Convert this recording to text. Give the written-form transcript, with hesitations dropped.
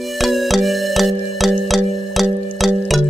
(no speech)